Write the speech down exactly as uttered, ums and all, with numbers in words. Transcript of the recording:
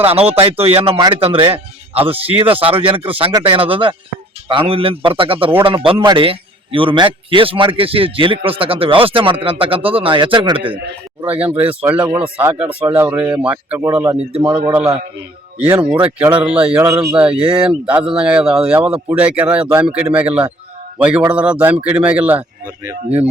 ಅನಾಹುತ ಆಯ್ತು ಏನ ಮಾಡಿತಂದ್ರೆ ಅದು ಸೀದಾ ಸಾರ್ವಜನಿಕರ ಸಂಕಟ ಏನದ, ಕಾನೂನಿನಿಂದ ಬರ್ತಕ್ಕಂಥ ರೋಡನ್ನು ಬಂದ್ ಮಾಡಿ ಇವ್ರ ಮ್ಯಾಗ ಕೇಸ್ ಮಾಡ್ಕೇಸಿ ಜೈಲಿಗೆ ಕಳಿಸ್ತಕ್ಕಂಥ ವ್ಯವಸ್ಥೆ ಮಾಡ್ತೀನಿ ಅಂತಕ್ಕಂಥದ್ದು ನಾ ಎಚ್ಚರಿಕೆ ನೀಡ್ತಿದ್ದೀನಿ. ಊರಾಗೇನ್ರಿ ಸೊಳ್ಳೆಗಳು ಸಾಕಾಡ್ ಸೊಳ್ಳೆ ಅವ್ರಿ, ಮಕ್ಕ ಕೊಡಲ್ಲ, ನಿದ್ದೆ ಮಾಡಕೊಡಲ್ಲ, ಏನ್ ಊರಾಗ ಕೇಳೋರಿಲ್ಲ ಹೇಳೋರಿಲ್ಲ, ಏನ್ ದಾದದಂಗ ಆಗ್ಯದ. ಅದು ಯಾವ್ದು ಪುಡಿ ಹಾಕ್ಯಾರ ದ್ವಾಮಿ ಕಡಿಮೆ ಆಗಿಲ್ಲ, ಹೊಗೆ ಹೊಡೆದ್ರ ದ್ವಾಮಿ ಕಡಿಮೆ ಆಗಿಲ್ಲ.